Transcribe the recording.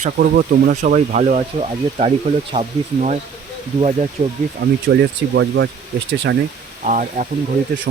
আশা করব তোমরা সবাই ভালো আছো। আজকের তারিখ হলো 26/9/2024। আমি চলে এসেছি বজবজ স্টেশনে। আর এখন ঘড়িতে।